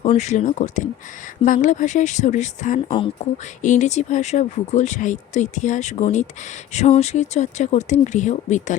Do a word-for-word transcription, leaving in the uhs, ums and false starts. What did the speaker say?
অনুশীলনও করতেন। বাংলা ভাষায় শরীরস্থান, অঙ্ক, ইংরেজি ভাষা, ভূগোল, সাহিত্য, ইতিহাস, গণিত, সংস্কৃত চর্চা করতেন গৃহ বিদ্যালয়ে।